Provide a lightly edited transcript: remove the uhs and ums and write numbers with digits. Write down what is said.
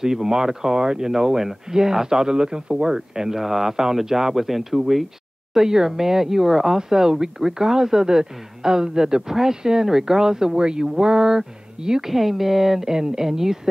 Receive a MARTA card, you know, and I started looking for work, and I found a job within 2 weeks. So you're a man. You were also, regardless of the depression, regardless of where you were, you came in and you